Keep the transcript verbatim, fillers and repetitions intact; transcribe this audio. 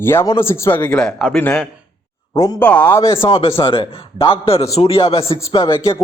எவனும் six pack வைக்கல அப்படின்னு ரொம்ப ஆவேசமாக பேசினார். டாக்டர் சூர்யாவை சிக்ஸ் பேக் வைக்க.